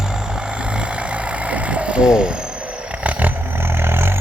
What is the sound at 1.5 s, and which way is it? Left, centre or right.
Vehicle, right.